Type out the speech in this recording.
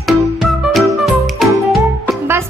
बस।